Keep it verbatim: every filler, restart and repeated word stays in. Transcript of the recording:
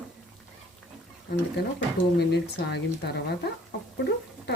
అందుకని ఒక two minutes ఆగిన తర్వాత అప్పుడు.